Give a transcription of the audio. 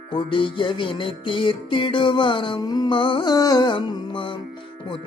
கொடிய வினை தீர்த்திடுவான் அம்மா அம்மா.